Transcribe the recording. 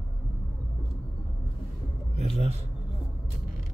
¿Verdad?